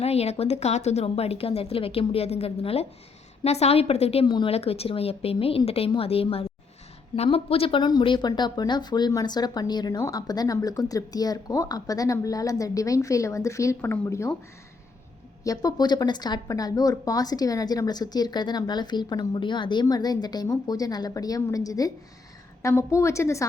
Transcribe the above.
எனக்கு வந்து காற்று வந்து ரொம்ப அடிக்கும், அந்த இடத்துல வைக்க முடியாதுங்கிறதுனால நான் சாமி படத்துக்கிட்டே 3 விளக்கு வச்சுருவேன் எப்பயுமே. இந்த டைமும் அதே மாதிரி. நம்ம பூஜை பண்ணணும்னு முடிவு பண்ணிட்டோம் அப்படின்னா ஃபுல் மனசோட பண்ணிடணும். அப்போ தான் நம்மளுக்கும் திருப்தியாக இருக்கும். அப்போ தான் நம்மளால் அந்த டிவைன் ஃபீலை வந்து ஃபீல் பண்ண முடியும். எப்போ பூஜை பண்ண ஸ்டார்ட் பண்ணாலுமே ஒரு பாசிட்டிவ் எனர்ஜி நம்மளை சுற்றி இருக்கிறத நம்மளால் ஃபீல் பண்ண முடியும். அதே மாதிரி தான் இந்த டைமும் பூஜை நல்லபடியாக முடிஞ்சுது. நம்ம பூ வச்சு அந்த